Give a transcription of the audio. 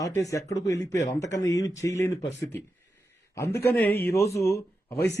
దాటేసి ఎక్కడికో వెళ్ళిపోయారు. అంతకన్నా ఏమి చేయలేని పరిస్థితి. అందుకనే ఈరోజు వైసీపీ.